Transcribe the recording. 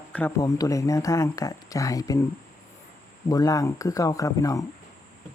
ครับผมตัวเลขแนวทางก็จะให้เป็น บนล่างคือเก่าครับพี่น้อง